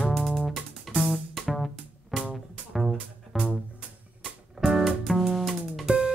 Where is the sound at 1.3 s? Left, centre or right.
Centre.